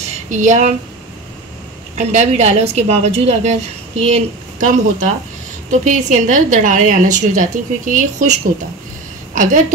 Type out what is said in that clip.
या अंडा भी डाला, उसके बावजूद अगर ये कम होता तो फिर इसके अंदर दरारें आना शुरू हो जाती क्योंकि ये खुश्क होता। अगर।